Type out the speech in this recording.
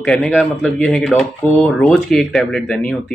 कहने का मतलब ये है कि डॉग को रोज़ की एक टैबलेट देनी होती।